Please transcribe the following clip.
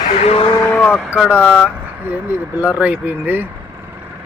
ఇదిగో అక్కడ ఏంది ఇది బ్లర్ అయిపోయింది.